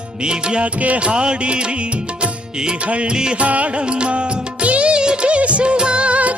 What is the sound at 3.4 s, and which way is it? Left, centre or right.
Music, right.